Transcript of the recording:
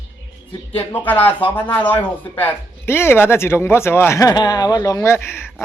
17 มกราคม 2568 ตีว่าแต่สิลงพศ ว่าลงไว้